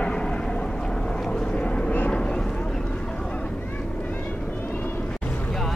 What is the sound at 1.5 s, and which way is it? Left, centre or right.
Vehicle, left.